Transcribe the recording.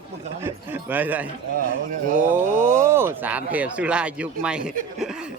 ไปใส่ โอ้ สามเทพสุรายุคใหม่